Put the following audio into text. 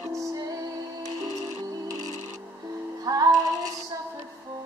Say to me how you suffered for.